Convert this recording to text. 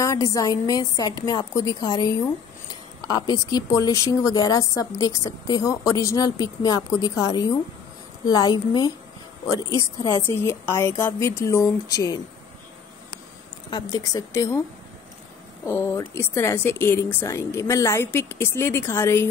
Design में set में आपको दिखा रही हूँ। आप इसकी पॉलिशिंग वगैरह सब देख सकते हो। ओरिजिनल पिक में आपको दिखा रही हूँ लाइव में। और इस तरह से ये आएगा with long chain, आप देख सकते हो। और इस तरह से इयरिंग्स आएंगे। मैं लाइव पिक इसलिए दिखा रही हूँ।